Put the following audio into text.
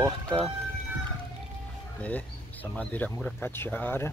Porta, né? Essa madeira muracatiara.